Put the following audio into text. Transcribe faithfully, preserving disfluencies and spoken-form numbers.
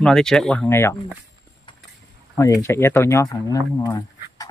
Nó đi chết qua hàng ngày rồi. Nó gì sẽ tao nhỏ thằng nó mà.